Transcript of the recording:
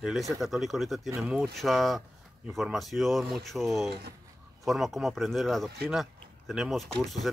La Iglesia Católica ahorita tiene mucha información, mucha forma como aprender la doctrina. Tenemos cursos.